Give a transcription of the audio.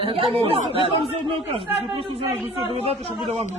Ви там заодно кажете, ви просто зараз до цього доведете, що буде вам.